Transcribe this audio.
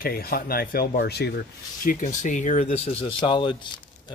Okay, Hotknife L-bar sealer. As you can see here, this is a solid